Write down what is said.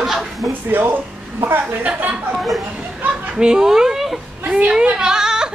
มึงเสียวมากเลยนะ หมี มันเสียวกว่า